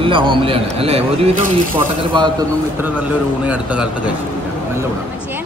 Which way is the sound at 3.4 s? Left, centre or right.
Centre.